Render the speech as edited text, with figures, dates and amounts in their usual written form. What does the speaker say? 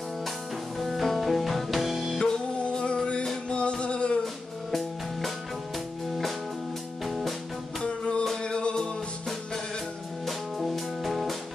Don't worry, mother, I know you're still there.